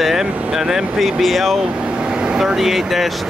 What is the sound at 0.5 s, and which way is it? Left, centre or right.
Speech, centre.